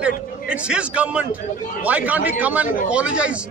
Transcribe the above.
It's his government. Why can't he come and apologize?